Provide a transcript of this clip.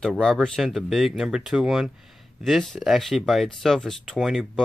The Robertson, the big number 2 one. This actually by itself is $20.